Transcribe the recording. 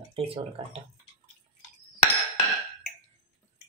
തേച്ച് കൊടുക്കാം കേട്ടോ.